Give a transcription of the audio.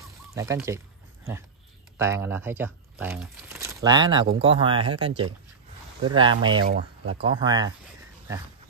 Nè các anh chị nè, tàn rồi nè, thấy chưa, tàn. Lá nào cũng có hoa hết các anh chị, cứ ra mèo là có hoa nè.